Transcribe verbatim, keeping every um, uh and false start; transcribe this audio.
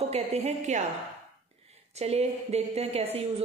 को कहते हैं क्या। चलिए देखते हैं कैसे यूज।